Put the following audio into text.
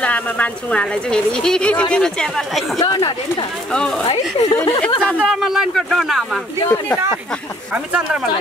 आमा मान्छु उहाँलाई चाहिँ फेरि। मेरो च्यामालाई। डन अरे नि त। है? चन्द्रमा लाइनको डन आमा। हामी चन्द्रमा।